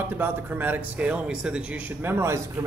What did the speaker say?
Talked about the chromatic scale, and we said that you should memorize the chromatic.